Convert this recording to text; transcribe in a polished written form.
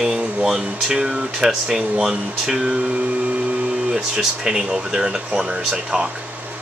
1, 2, testing, 1, 2. It's just pinning over there in the corner as I talk.